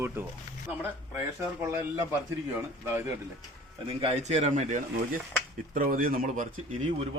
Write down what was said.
പോകാം. നമ്മുടെ പ്രേക്ഷകർക്കുള്ള എല്ലാം പറിച്ചിരിക്കുകയാണ്. ഇതാ ഇത് കണ്ടില്ലേ, അത് നിങ്ങൾക്ക് അയച്ചു തരാൻ വേണ്ടിയാണ്. നോക്കി, ഇത്ര അധികം നമ്മൾ പറിച്ച് ഇനിയും ഒരുപാട്.